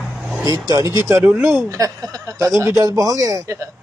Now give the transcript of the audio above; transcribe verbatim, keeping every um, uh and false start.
Kita ni kita dulu. Tak tunggu jazbah orang.